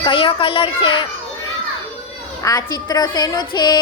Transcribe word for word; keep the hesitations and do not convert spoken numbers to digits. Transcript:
કયો કલર છે? આ ચિત્ર શેનું છે?